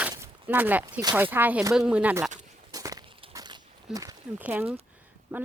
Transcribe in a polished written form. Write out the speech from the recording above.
นั่นแหละ ที่ข่อยถ่ายให้เบิ่งมื้อนั่นล่ะ น้ำแข็ง